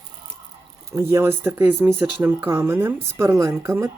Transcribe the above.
Є ось такий з місячним каменем, з перлинками.